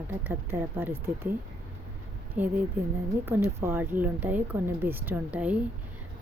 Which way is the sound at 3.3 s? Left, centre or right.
Centre.